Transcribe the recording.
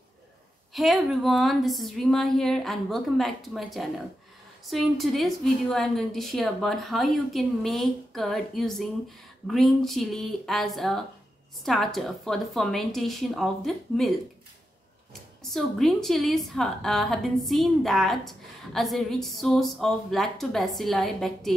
Hey everyone, this is Reema here and welcome back to my channel. So in today's video, I'm going to share about how you can make curd using green chili as a starter for the fermentation of the milk. So green chilies have been seen that as a rich source of lactobacilli bacteria.